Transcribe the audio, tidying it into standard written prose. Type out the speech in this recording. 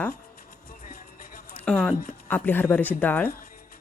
आपली हरभऱ्याची डाळ.